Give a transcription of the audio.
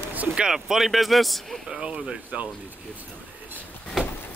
Some kind of funny business? What the hell are they selling these kids nowadays?